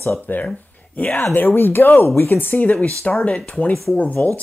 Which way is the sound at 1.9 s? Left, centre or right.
Left.